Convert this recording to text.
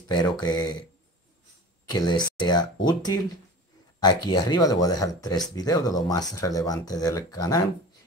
Espero que les sea útil. Aquí arriba les voy a dejar tres videos de lo más relevante del canal.